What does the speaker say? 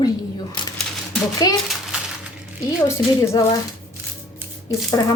Олією боки. І ось вирізала із.